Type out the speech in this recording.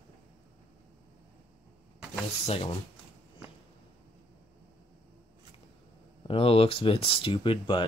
That's the second one. I know it looks a bit stupid, but